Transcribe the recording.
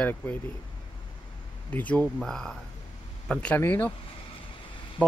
Qui di giù, ma Panzanino.